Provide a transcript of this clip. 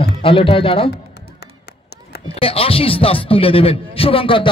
আলোটায় দাঁড়াও। আশিস দাস তুলে দেবেন শুভঙ্কর।